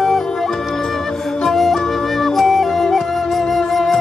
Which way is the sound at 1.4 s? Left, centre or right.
Centre.